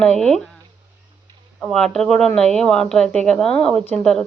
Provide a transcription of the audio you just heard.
ఉన్నాయి, వాటర్ కూడా ఉన్నాయి. వాటర్ అయితే కదా వచ్చిన తర్వాత.